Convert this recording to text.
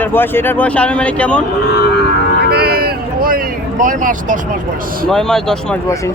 এটার বয়স আনুমানিক কেমন? ওই 9 মাস 10 মাস বয়স। 9 মাস 10 মাস বয়স।